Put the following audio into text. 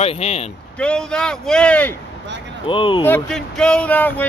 Right hand. Go that way! Whoa. Fucking go that way!